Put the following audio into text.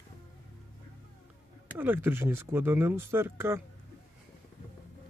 Elektrycznie składane lusterka.